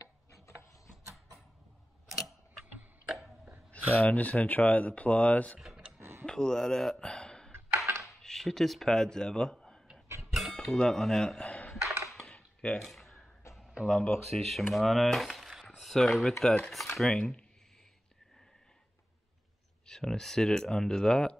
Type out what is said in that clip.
So I'm just going to try out the pliers. Pull that out. Shittest pads ever. Pull that one out. Okay. I'll unbox these Shimano's. So with that spring, just want to sit it under that.